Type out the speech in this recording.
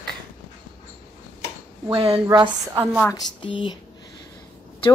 When Russ unlocked the door.